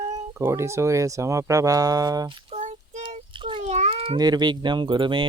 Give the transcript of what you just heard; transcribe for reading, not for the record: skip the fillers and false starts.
ಕೋಟಿ ಸೂರ್ಯ ಸಮಪ್ರಭಾ, ನಿರ್ವಿಘ್ನಂ ಕುರು ಮೇ.